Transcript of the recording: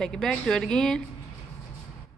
Take it back, do it again.